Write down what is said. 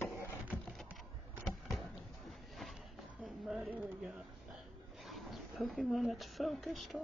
Alrighty, we got this Pokemon that's focused.